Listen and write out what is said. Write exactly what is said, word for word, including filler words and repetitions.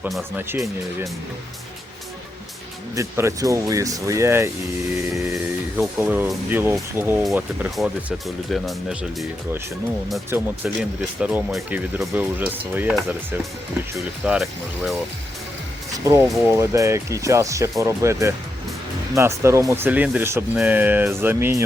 По назначенню він відпрацьовує своє, і його коли діло обслуговувати приходиться, то людина не жаліє гроші. Ну, на цьому циліндрі старому, який відробив уже своє, зараз я включу ліхтарик, можливо, спробували деякий час ще поробити на старому циліндрі, щоб не замінювати.